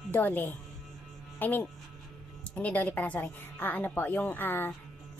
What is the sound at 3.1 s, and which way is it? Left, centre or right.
A woman's voice, left.